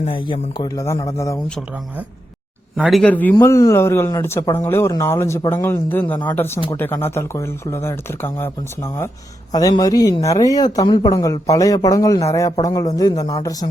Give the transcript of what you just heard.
நாயகி அம்மன் கோயிலில் தான் நடந்ததாகவும் சொல்கிறாங்க. நடிகர் விமல் அவர்கள் நடித்த படங்களே ஒரு 4-5 படங்கள் வந்து இந்த நாட்டரசன்கோட்டை கண்ணாத்தாள் கோயிலுக்குள்ளே தான் எடுத்திருக்காங்க அப்படின்னு சொன்னாங்க. அதே மாதிரி நிறைய தமிழ் படங்கள், பழைய படங்கள் நிறையா படங்கள் வந்து இந்த நாட்டரசன்